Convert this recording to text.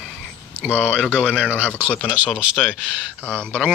Well, it'll go in there and it'll have a clip in it, so it'll stay. But I'm